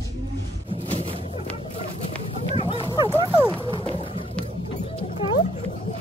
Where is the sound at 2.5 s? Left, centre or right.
Centre.